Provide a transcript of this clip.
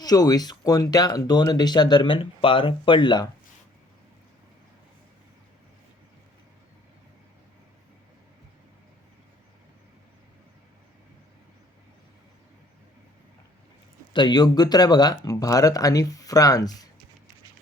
24 कोणत्या दोन देशादरम्यान पार पडला? तर योग्य उत्तर आहे बघा भारत आणि फ्रान्स.